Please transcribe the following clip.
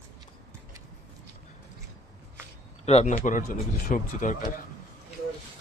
রান্না করার জন্য কিছু সবজি দরকার।